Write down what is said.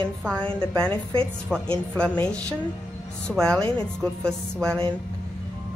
Can find the benefits for inflammation, swelling. It's good for swelling.